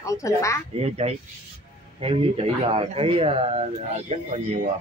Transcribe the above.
Con xin bác. Vậy chị, theo như chị là cái rất là nhiều.